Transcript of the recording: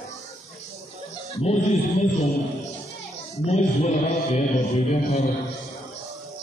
Moses Malsawm Mawizuala Ralte Dawrpui Vengthar.